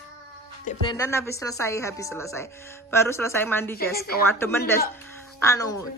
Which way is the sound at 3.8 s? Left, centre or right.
Left.